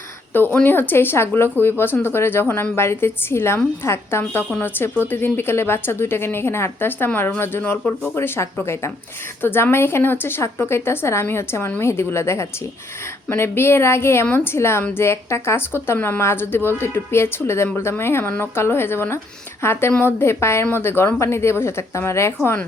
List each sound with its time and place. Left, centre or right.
0.3 s a woman's voice: left